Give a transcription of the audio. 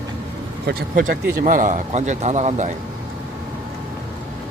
펄짝펄짝 뛰지 마라. 관절 다 나간다.